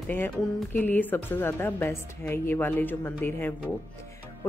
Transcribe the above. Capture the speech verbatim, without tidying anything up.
हैं उनके लिए सबसे ज़्यादा बेस्ट है ये वाले जो मंदिर है वो। और।